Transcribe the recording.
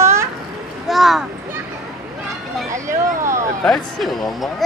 Да. Алло. Это Сила.